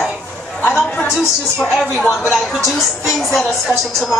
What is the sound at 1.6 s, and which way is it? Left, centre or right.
Speech, centre.